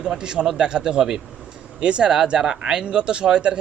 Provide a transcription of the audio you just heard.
একটি সনদ দেখাতে হবে। এছাড়া যারা আইনগত সহায়তার